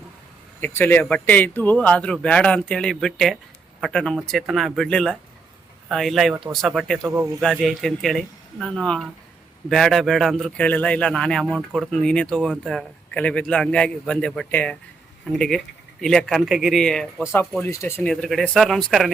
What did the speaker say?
Actually ಬಟ್ಟೆ ಇದ್ದವು, ಆದರೂ ಬೇಡ ಅಂತೇಳಿ ಬಿಟ್ಟೆ. ಬಟ್ ನಮ್ಮ ಚೇತನ ಬಿಡಲಿಲ್ಲ. ಇಲ್ಲ, ಇವತ್ತು ಹೊಸ ಬಟ್ಟೆ ತಗೋ, ಉಗಾದಿ ಐತೆ ಅಂತೇಳಿ. ನಾನು ಬೇಡ ಬೇಡ ಅಂದರೂ ಕೇಳಿಲ್ಲ. ಇಲ್ಲ, ನಾನೇ ಅಮೌಂಟ್ ಕೊಡ್ತೀನಿ, ನೀನೇ ತಗೋ ಅಂತ ಕಲೆ ಬಿದ್ಲು. ಹಂಗಾಗಿ ಬಂದೆ ಬಟ್ಟೆ ಅಂಗಡಿಗೆ. ಇಲ್ಲೇ ಕನಕಗಿರಿ ಹೊಸ ಪೊಲೀಸ್ ಸ್ಟೇಷನ್ ಎದುರುಗಡೆ. ಸರ್, ನಮಸ್ಕಾರ.